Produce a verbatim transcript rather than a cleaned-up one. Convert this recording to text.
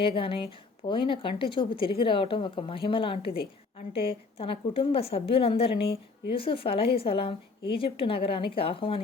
చేయగానే పోయిన కంటి చూపు తిరిగి రావటం ఒక మహిమ లాంటిది. అంటే తన కుటుంబ సభ్యులందరినీ యూసుఫ్ అలైహిస్సలాం ఈజిప్టు నగరానికి ఆహ్వానించారు.